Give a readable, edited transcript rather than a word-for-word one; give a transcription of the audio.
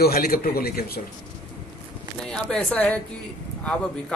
Helicopter को लेकर sir? नहीं, अब ऐसा है कि अब विकास।